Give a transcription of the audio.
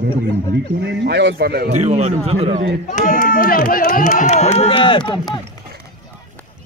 Dobrým výkonem. A jo, pane. Ty vole, dobře to dal.